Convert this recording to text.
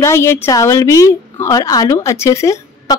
ये चावल भी और आलू अच्छे से पक।